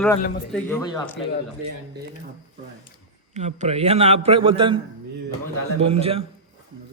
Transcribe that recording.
आणलं मस्त की. अप्राय या ना, अप्राय बोलता बोमजा.